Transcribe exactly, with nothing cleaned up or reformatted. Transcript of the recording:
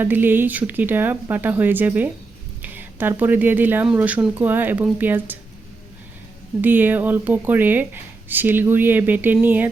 দিলেই শুটকিটা বাটা হয়ে যাবে। তারপরে দিয়ে দিলাম রসুন কোয়া এবং পেঁয়াজ দিয়ে অল্প করে শিল গুঁড়িয়ে বেটে নিয়ে।